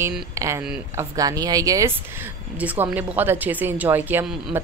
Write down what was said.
And Afghani I guess, जिसको हमने बहुत अच्छे से इंजॉय किया।